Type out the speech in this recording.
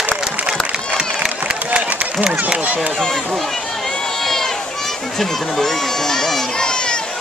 Norman's pass falls incomplete. Intended for number 80, John Barnes.